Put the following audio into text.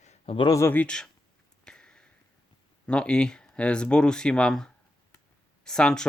Brozović. No i z Borussii mam Sancho.